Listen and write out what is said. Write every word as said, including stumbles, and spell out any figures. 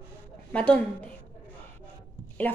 Matonte.